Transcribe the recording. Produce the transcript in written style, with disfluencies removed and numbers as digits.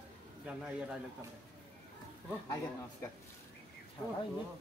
ଗାନା ଇଏ ଡାଇଲଗ ତାପରେ। ଆଜ୍ଞା, ନମସ୍କାର। ଛାଡ଼ ଇଏ।